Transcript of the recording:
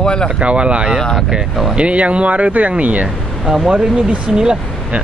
Lah. Terkawal lah ya. Okey. Ini yang muara tu yang ni ya. Muaranya di sinilah.